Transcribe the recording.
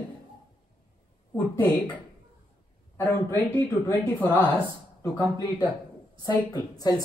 Would take around 20 to 24 hours to complete a cycle, cell.